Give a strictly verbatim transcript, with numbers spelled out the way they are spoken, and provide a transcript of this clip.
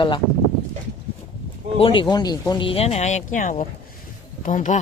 કુંડી કુંડી કુંડી છે ને, અહીંયા ક્યાં આવો ભંભા.